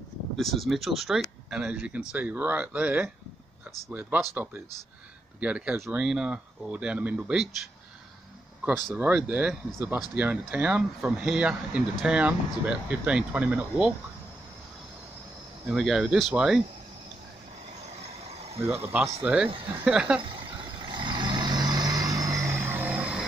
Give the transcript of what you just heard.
This is Mitchell Street, and as you can see right there, that's where the bus stop is. To go to Casuarina or down to Mindil Beach. Across the road there is the bus to go into town. From here into town, it's about 15-20 minute walk. Then we go this way. We've got the bus there.